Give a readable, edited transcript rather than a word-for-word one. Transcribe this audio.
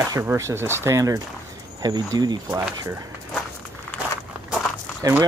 Versus a standard heavy duty flasher. And we